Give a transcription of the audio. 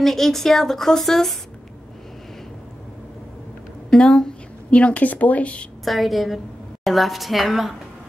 In the ATL, the closest? No? You don't kiss boys? Sorry, David. I left him.